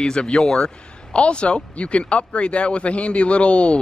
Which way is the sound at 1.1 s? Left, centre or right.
Left.